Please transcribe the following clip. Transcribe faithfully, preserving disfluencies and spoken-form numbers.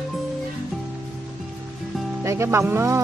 Đây cái bông nó.